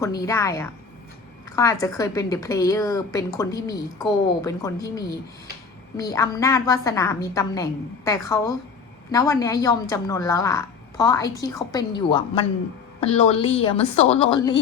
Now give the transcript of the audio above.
คนนี้ได้อะ เขาอาจจะเคยเป็น the player เป็นคนที่มีอีโก้ เป็นคนที่มีอำนาจวาสนา มีตำแหน่ง แต่เขาณวันนี้ยอมจำนนแล้วล่ะ เพราะไอ้ที่เขาเป็นอยู่อะมัน lonely อะมัน so lonely.